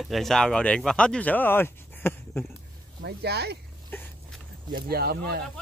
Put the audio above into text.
Rồi sao gọi điện qua hết vú sữa rồi. Mấy trái. Dòm dòm nha.